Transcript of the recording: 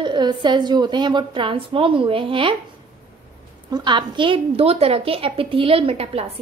Sales जो होते हैं वो ट्रांसफॉर्म हुए हैं आपके दो तरह के एपिथेलियल।